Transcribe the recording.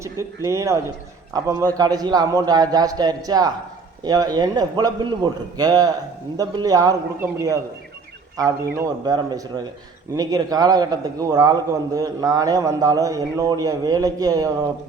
வச்சுட்டு க்ளீனாக வச்சு அப்போ கடைசியில் அமௌண்ட் ஜாஸ்தி ஆயிடுச்சா, என்ன இவ்வளோ பில்லு போட்டிருக்க, இந்த பில்லு யாரும் கொடுக்க முடியாது அப்படின்னு ஒரு பேரம் பேசிடுறாங்க. இன்றைக்கி காலகட்டத்துக்கு ஒரு ஆளுக்கு வந்து நானே வந்தாலும் என்னுடைய வேலைக்கு.